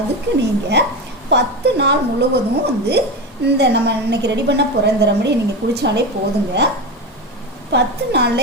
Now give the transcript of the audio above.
அதுக்கு நீங்கள் 10 நாள் முழுவதும் வந்து இந்த நம்ம இன்னைக்கு ரெடி பண்ண போகிற இந்த ரெமடியை நீங்கள் குடித்தாலே போதுங்க. 10 நாளில்.